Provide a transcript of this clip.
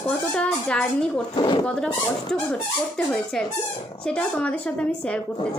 কতটা জার্নি করতে হয়েছে, কতটা কষ্ট করতে হয়েছে আর কি, সেটাও তোমাদের সাথে আমি শেয়ার করতে চাই।